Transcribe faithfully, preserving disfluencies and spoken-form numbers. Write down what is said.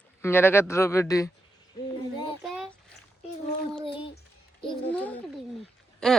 ഇന്നലൊക്കെ എത്ര രൂപ കിട്ടി? ഇന്നലൊക്കെ ഇരുന്നൂറ് ഇരുന്നൂറ് കിട്ടിക്കണ്. ഏ.